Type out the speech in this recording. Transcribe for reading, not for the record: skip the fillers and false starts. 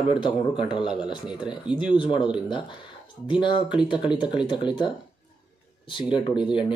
Tablet ತೊಗೊಂಡ್ರು control ಆಗೋಲ್ಲ ಸ್ನೇಹಿತರೆ. ಇದು ಯೂಸ್ ಮಾಡೋದ್ರಿಂದ ದಿನ ಕಳೀತಾ ಕಳೀತಾ ಕಳೀತಾ ಕಳೀತಾ ಸಿಗರೇಟ್ ಹೊಡೆಯೋದು, ಎಣ್ಣೆ.